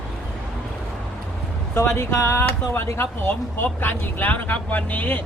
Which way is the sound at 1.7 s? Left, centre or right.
Left.